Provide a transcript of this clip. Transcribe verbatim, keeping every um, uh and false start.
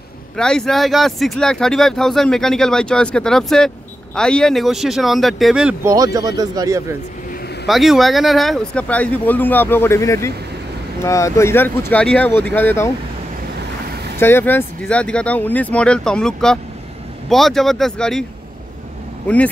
Price रहेगा six lakh thirty five thousand mechanical by choice के तरफ से। आइए, negotiation on the table. बहुत ज़बरदस्त गाड़ी है फ्रेंड्स। बाकी वैगनर है, उसका प्राइस भी बोल दूंगा आप लोगों को डेफिनेटली। तो इधर कुछ गाड़ी है वो दिखा देता हूँ। चलिए फ्रेंड्स, डिज़ायर दिखाता हूँ। उन्नीस मॉडल तमलुक का, बहुत ज़बरदस्त गाड़ी, उन्नीस।